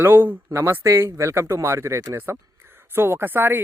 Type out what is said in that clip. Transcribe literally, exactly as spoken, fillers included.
Hello, నమస్తే, welcome to Maruti Rythu Nestham. So ఒకసారి.